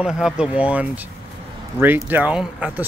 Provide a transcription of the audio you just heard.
I want to have the wand right down at the